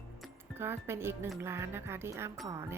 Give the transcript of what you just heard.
ก็เป็นอีกหนึ่งร้านนะคะที่อ้ำขอแนะ